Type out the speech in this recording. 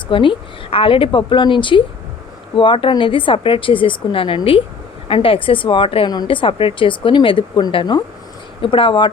Already పప్పులో నుంచి water అనేది సపరేట్ చేసేసుకున్నానండి. అంటే ఎక్సెస్ వాటర్ ఏమైనా ఉంటే సపరేట్ చేసుకొని మెదుపుకుంటాను. ఇప్పుడు ఆ వాటర్.